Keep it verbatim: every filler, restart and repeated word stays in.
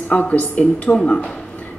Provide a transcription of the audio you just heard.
August in Tonga.